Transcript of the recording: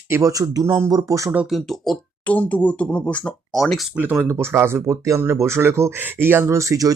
এবছর 2 নম্বর প্রশ্নটাও কিন্তু অত্যন্ত গুরুত্বপূর্ণ প্রশ্ন, অনেক স্কুলে তোমরা কিন্তু প্রশ্নটা আসবে। পত্তি আন্দোলনের বৈশিষ্ট্য লেখো। এই আন্দোলনের শ্রী।